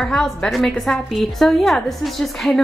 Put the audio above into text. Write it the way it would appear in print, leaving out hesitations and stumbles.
Our house better make us happy. So yeah, this is just kind